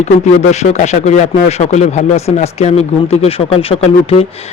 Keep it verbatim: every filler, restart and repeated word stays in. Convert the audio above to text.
প্রিয় দর্শক, আশা করি আপনারা সকলে ভালো আছেন। আজকে আমি ঘুম থেকে সকাল সকাল উঠে।